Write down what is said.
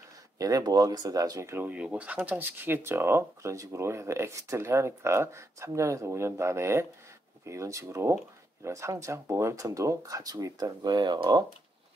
얘네 뭐 하겠어? 나중에 결국 요거 상장시키겠죠. 그런 식으로 해서 exit를 해야 하니까 3년에서 5년 안에 이런 식으로 이런 상장 모멘텀도 가지고 있다는 거예요.